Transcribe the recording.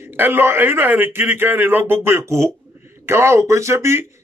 Ẹ lọ, ẹ̀yin náà rìn kiri, kẹrin lọ gbogbo Èkó, kẹwàá wò pé ṣé bí.